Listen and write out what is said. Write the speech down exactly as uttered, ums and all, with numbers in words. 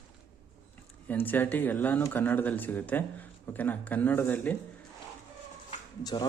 N C R T ಎಲ್ಲನೂ ಕನ್ನಡದಲ್ಲಿ ಸಿಗುತ್ತೆ, ಓಕೆನಾ? ಕನ್ನಡದಲ್ಲಿ ಜೆರಾಕ್ಸ್.